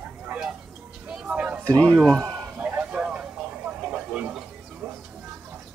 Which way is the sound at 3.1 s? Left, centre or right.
Right.